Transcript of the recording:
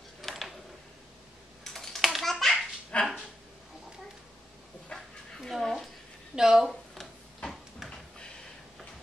Huh? No. No.